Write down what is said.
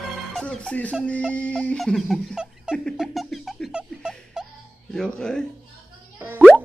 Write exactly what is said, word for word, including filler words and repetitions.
What's up, seasoning? You okay?